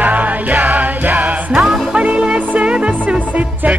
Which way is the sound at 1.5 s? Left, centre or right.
Centre.